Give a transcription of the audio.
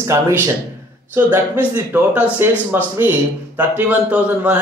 Commission. So that means the total sales must be 31,100.